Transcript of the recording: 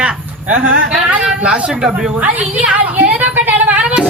Plastic డబ్బు. అది ఏదో ఒకటి ఆడ వారబోసు.